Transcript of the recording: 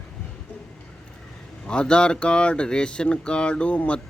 Aadhaar card, ration card ಮತ್ತು.